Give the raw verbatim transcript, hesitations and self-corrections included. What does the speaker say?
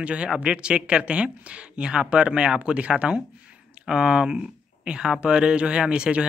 जो है update check करते हैं। यहाँ पर मैं आपको दिखाता हूँ, यहाँ पर जो है हम इसे जो है।